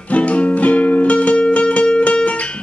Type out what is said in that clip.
(no speech)